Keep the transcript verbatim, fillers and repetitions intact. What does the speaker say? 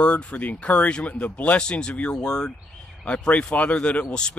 Word, for the encouragement and the blessings of your word. I pray, Father, that it will speak.